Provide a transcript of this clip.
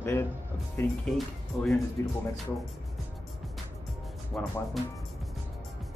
Bit of hitting cake over here in this beautiful Mexico, Guanajuato.